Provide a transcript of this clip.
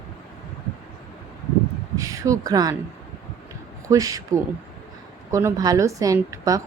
সুঘ্রাণ, খুশবু, কোনো ভালো সেন্ট বা।